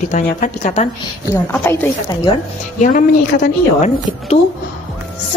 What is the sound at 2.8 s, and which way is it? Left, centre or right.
A woman's voice, left.